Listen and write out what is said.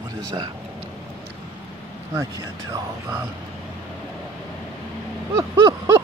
What is that? I can't tell. Hold on.